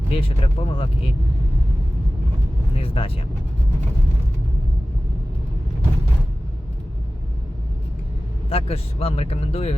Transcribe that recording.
Більше трьох помилок і нездача. Також вам рекомендую.